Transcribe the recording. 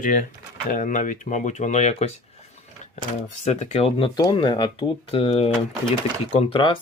Навіть, мабуть, воно якось все таке однотонне, а тут є такий контраст.